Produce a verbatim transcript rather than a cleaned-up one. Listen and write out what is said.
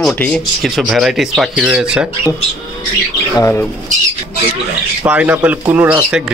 মোটামুটি কিছু ভ্যারাইটিস পাখি রয়েছে। আর পাইনাপেল কুনুর আছে।